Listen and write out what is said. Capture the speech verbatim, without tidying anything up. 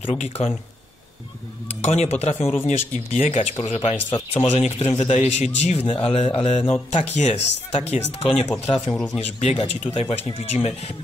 Drugi koń. Konie potrafią również i biegać, proszę Państwa, co może niektórym wydaje się dziwne, ale, ale no tak jest, tak jest. Konie potrafią również biegać i tutaj właśnie widzimy.